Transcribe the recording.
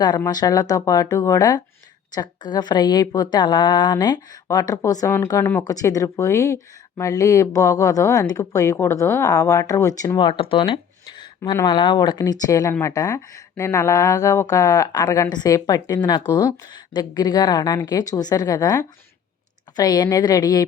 గరం మసాలాతో పాటు కూడా చక్కగా ఫ్రై అయిపోతే అలానే వాటర్ పోసామనుకోండి ముక్క చెదిరిపోయి మళ్ళీ బాగోదు, అందుకే పోయకూడదు. ఆ వాటర్ వచ్చిన వాటర్తోనే మనం అలా ఉడకనిచ్చేయాలన్నమాట. నేను అలాగా ఒక అరగంట సేపు పట్టింది నాకు దగ్గరగా రావడానికి. చూసారు కదా, ఫ్రై అనేది రెడీ.